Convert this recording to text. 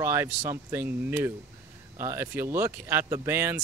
Something new. If you look at the band